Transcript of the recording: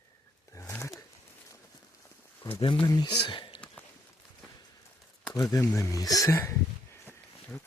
Так. Кладемо на місце. Кладемо на місце.